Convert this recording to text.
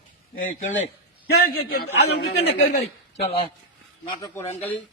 এই চলে। কে কে কে আলম কি কেন কে বাড়ি? চল আয়। নাটক করেন খালি।